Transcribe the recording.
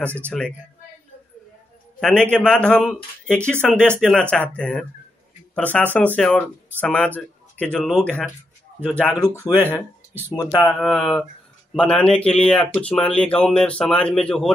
से चले गए। जाने के बाद हम एक ही संदेश देना चाहते हैं प्रशासन से और समाज के जो लोग हैं जो जागरूक हुए हैं इस मुद्दा बनाने के लिए, या कुछ मान लीजिए गांव में समाज में जो हो।